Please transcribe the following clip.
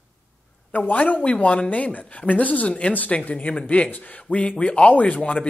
Now, why don't we want to name it? I mean, this is an instinct in human beings. We always want to be